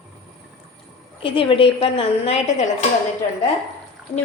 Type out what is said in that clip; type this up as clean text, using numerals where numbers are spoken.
ഇതിവിടെ ഇപ്പം നന്നായിട്ട് തിളച്ച് വന്നിട്ടുണ്ട്. ഇനി